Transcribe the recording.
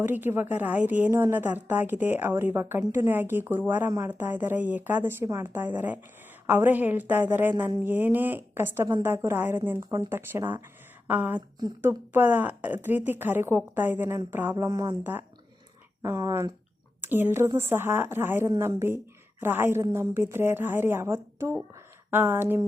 ಅವ್ರಿಗೆ ಇವಾಗ ರಾಯರು ಏನು ಅನ್ನೋದು ಅರ್ಥ ಆಗಿದೆ. ಅವ್ರು ಇವಾಗ ಕಂಟಿನ್ಯೂ ಆಗಿ ಗುರುವಾರ ಮಾಡ್ತಾ ಇದ್ದಾರೆ, ಏಕಾದಶಿ ಮಾಡ್ತಾ ಇದ್ದಾರೆ. ಅವರೇ ಹೇಳ್ತಾ ಇದ್ದಾರೆ, ನಾನು ಏನೇ ಕಷ್ಟ ಬಂದಾಗೂ ರಾಯರ ನೆನ್ಕೊಂಡ ತಕ್ಷಣ ತುಪ್ಪದ ರೀತಿ ಕರಗಿ ಹೋಗ್ತಾ ಇದೆ ನನ್ನ ಪ್ರಾಬ್ಲಮ್ಮು ಅಂತ. ಎಲ್ಲರೂ ಸಹ ರಾಯರನ್ನು ನಂಬಿ, ರಾಯರನ್ನು ನಂಬಿದರೆ ರಾಯರು ಯಾವತ್ತೂ ನಿಮ್ಮ.